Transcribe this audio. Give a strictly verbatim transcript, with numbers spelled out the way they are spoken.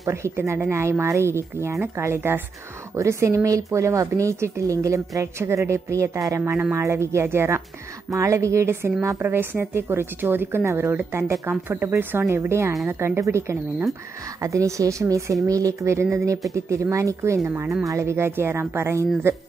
Hit നടനായി മാറിയിരിക്കുകയാണ് കാളിദാസ്. ഒരു സിനിമയിൽ പോലും അഭിനയിച്ചിട്ടില്ലെങ്കിലും പ്രേക്ഷകരുടെ പ്രിയ താരമാണ് മാളവിക ജയറാം. മാളവികയുടെ സിനിമാ പ്രവേശനത്തെക്കുറിച്ച് ചോദിക്കുന്നവരോട് തന്റെ കംഫർട്ടബിൾ സോൺ എവിടെയാണെന്ന് കണ്ടുപിടിക്കണമെന്നും അതിനുശേഷം ഈ സിനിമയിലേക്ക് വരുന്നതിനെപ്പറ്റി തീരുമാനിക്കൂ എന്നുമാണ് മാളവിക ജയറാം പറയുന്നത്.